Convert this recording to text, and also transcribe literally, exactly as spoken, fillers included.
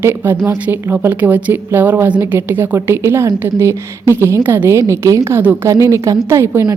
పద్మాక్షి లోపలికి వచ్చి ఫ్లవర్ వాజ్ని గట్టిగా కొట్టి ఇలా అంటుంది, నీకేం కాదే, నీకేం కాదు, కానీ నీకంతా అయిపోయినట్టు.